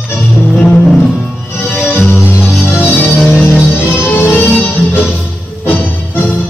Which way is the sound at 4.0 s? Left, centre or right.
Left.